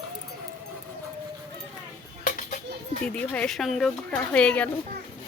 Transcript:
দিদি ভাইয়ের সঙ্গেও ঘোরা হয়ে গেল।